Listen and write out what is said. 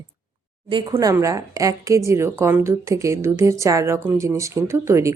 দেখুন, আমরা 1 কেজিরও কম দুধ থেকে দুধের 4 রকম জিনিস কিন্তু তৈরি।